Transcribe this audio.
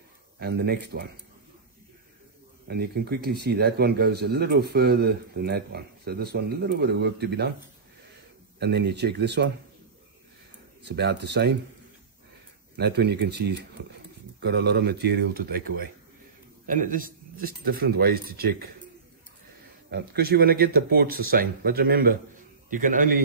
And the next one. And you can quickly see that one goes a little further than that one. So this one, a little bit of work to be done. And then you check this one. It's about the same. That one you can see got a lot of material to take away. And it is just different ways to check. Because you want to get the ports the same. But remember, you can only